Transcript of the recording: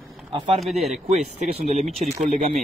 A far vedere queste che sono delle micce di collegamento.